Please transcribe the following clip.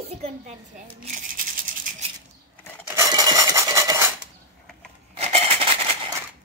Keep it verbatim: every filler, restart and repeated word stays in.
Music inventions.